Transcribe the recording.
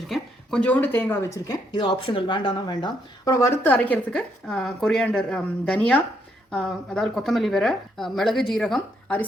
கொஞ்சோண்டு தேங்காய் வச்சுருக்கேன். இது ஆப்ஷனல், வேண்டாம்னா வேண்டாம். அப்புறம் வறுத்து அரைக்கிறதுக்கு கொரியாண்டர், தனியா, அதாவது கொத்தமல்லி வேற, மிளகு, ஜீரகம், அரிசி.